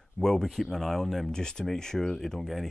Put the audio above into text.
We'll be keeping an eye on them just to make sure that they don't get any